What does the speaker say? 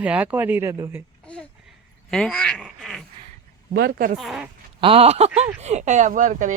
હાંકવાની ઈરાદો હે? હે બર કર. હા, બર કરે.